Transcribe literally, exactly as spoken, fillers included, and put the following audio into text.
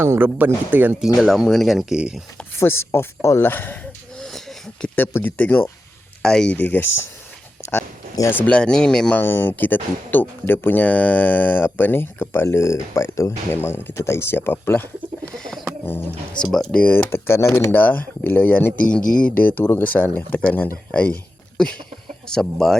Reban kita yang tinggal lama ni kan. Okay. First of all lah, kita pergi tengok air dia guys. Yang sebelah ni memang kita tutup dia punya apa ni, kepala pipe tu. Memang kita tak isi apa-apalah. Hmm, sebab dia tekanan rendah, bila yang ni tinggi dia turun ke sana tekanan dia air. Wih, sebab.